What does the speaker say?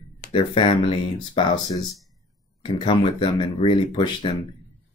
Their family, spouses can come with them and really push them.